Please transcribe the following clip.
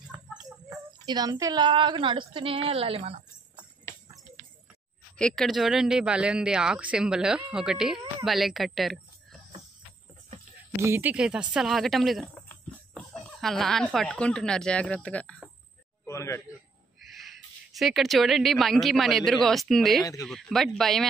ఇదంతా ఇలాగ నడుస్తూనే వెళ్ళాలి మనం. ఇక్కడ చూడండి భలే ఉంది, ఆకు సింబల్ ఒకటి భలే కట్టారు. గీతికైతే అస్సలు ఆగటం లేదు, అలా అని పట్టుకుంటున్నారు జాగ్రత్తగా. సో ఇక్కడ చూడండి మంకీ మన ఎదురుగా వస్తుంది, బట్ భయం.